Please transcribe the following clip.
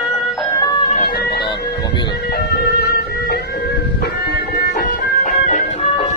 Oh, ada motor, ada mobil.